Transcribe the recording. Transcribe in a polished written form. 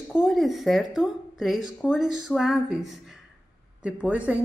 Cores, certo? Três cores suaves. Depois ainda.